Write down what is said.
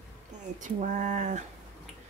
Nti waa.